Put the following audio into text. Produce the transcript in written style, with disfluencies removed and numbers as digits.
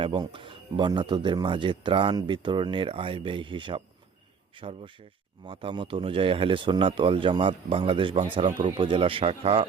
এবং বন্যার্তদের মাঝে ত্রাণ বিতরণের আয় ব্যয় হিসাব। সর্বশেষ মতামত অনুযায়ী আহলে সুন্নাত ওয়াল জামাত বাংলাদেশ বাঞ্ছারামপুর উপজেলা শাখা।